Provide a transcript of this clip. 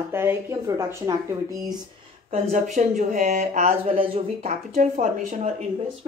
आता है कि हम production activities, consumption जो है, as well as जो भी कैपिटल फॉर्मेशन और इन्वेस्टमेंट।